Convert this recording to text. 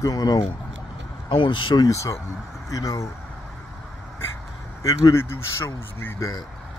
Going on? I want to show you something. You know, it really do shows me that.